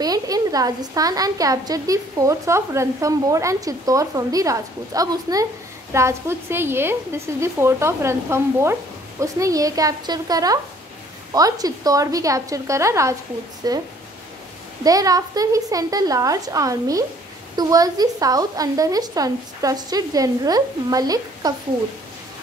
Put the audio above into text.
In Rajasthan and captured the forts of Ranthambore and Chittor from the Rajputs. अब उसने राजपूत से ये, this is the fort of Ranthambore, उसने ये capture करा और चित्तौड़ भी कैप्चर करा राजपूत से। Thereafter he sent a large army towards the south under his trusted general Malik Kafur.